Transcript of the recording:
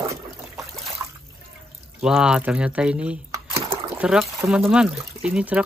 Wah, ternyata ini truk teman-teman. Ini truk.